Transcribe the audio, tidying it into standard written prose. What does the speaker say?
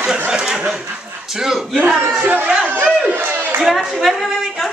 Two. You have a two, yeah, woo! You actually, wait, wait, wait, wait, don't.